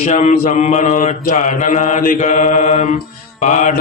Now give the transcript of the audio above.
संबनोच्चाटनादिकम्। पाठ।